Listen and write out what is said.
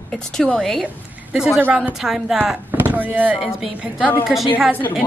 It's 2:08. This is around the time that Victoria is being picked up because she has an